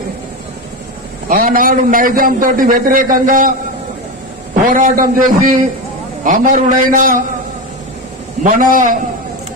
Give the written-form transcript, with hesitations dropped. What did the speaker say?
ఆనాడు నైజాం తోటి వ్యతిరేకంగా పోరాటం చేసి అమరుడైన మన.